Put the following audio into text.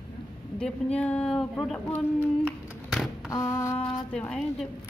Dia punya produk pun tengok eh, dia.